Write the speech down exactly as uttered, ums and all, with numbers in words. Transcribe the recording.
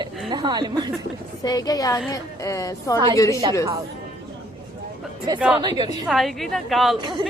Ne halim var? S G yani e, sonra görüşürüz. Saygıyla kal. Ve sonra görüşürüz. Saygıyla kal.